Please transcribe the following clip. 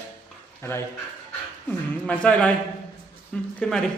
อะไร หมั่นไส้อะไร ขึ้นมาดิ